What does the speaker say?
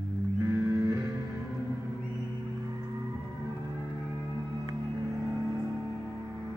(no speech)